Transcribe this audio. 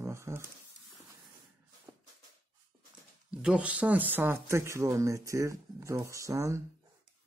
Baxaq. 90 saatda kilometr, 90.